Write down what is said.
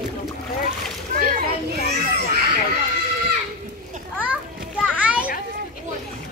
Oh, guys.